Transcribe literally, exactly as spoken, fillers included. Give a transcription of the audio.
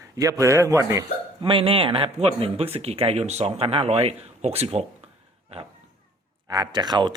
อย่าเผลองวดนี่ไม่แน่นะครับ งวดหนึ่งพฤศจิกายน สองพันห้าร้อยหกสิบหก นะครับ อาจจะเข้า